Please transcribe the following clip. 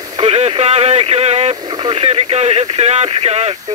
Kuře Sláve, kilo, kluci říkali, že 13.